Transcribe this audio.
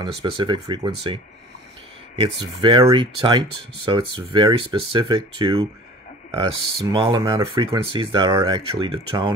On a specific frequency. It's very tight, so it's very specific to a small amount of frequencies that are actually the tone.